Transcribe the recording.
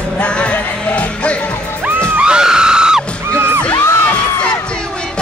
Hey, hey, you're gonna see.